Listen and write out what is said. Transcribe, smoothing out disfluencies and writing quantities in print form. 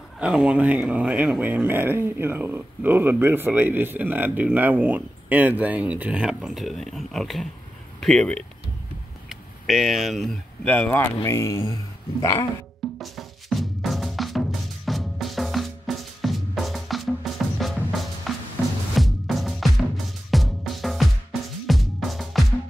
I don't want to hang on her anyway, and Maddie, you know, those are beautiful ladies, and I do not want anything to happen to them, okay? Period. And that lock means bye.